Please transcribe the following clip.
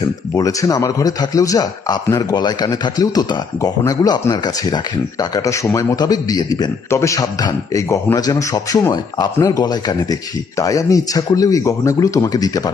বলেছেন আমার ঘরে থাকলেও যা, আপনার গলায় কানে থাকলেও তো তা। গহনাগুলো আপনার কাছেই রাখেন, টাকাটা সময় মোতাবেক দিয়ে দিবেন। তবে সাবধান, এই গহনা যেন সবসময় আপনার গলায় কানে দেখি। তাই আমি ইচ্ছা করলেও এই গহনাগুলো তোমাকে দিতে পারব।